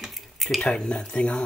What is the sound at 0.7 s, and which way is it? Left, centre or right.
Speech, centre.